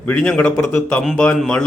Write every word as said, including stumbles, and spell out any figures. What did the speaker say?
വിഴിഞ്ഞം കടപ്പുറത്ത് തമ്പാൻ.